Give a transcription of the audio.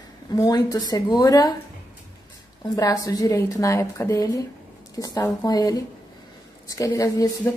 Muito segura. Um braço direito na época dele, que estava com ele. Acho que ele havia sido